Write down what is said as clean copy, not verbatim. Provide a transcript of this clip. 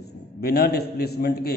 बिना डिस्प्लेसमेंट के।